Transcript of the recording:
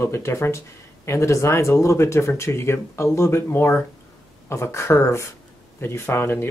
Little bit different, and the design's a little bit different too. You get a little bit more of a curve that you found in the